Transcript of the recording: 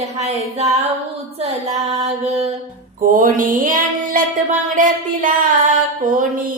हाय जाऊ चला ग. कोणी आणलत बांगड्या तिला, कोणी.